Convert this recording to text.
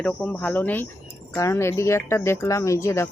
এরকম ভালো নেই। কারণ এদিকে একটা দেখলাম, এই যে দেখো।